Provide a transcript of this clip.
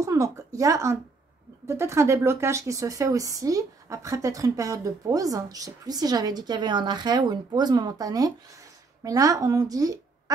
Donc, il y a peut-être un déblocage qui se fait aussi, après peut-être une période de pause. Je ne sais plus si j'avais dit qu'il y avait un arrêt ou une pause momentanée. Mais là, on nous dit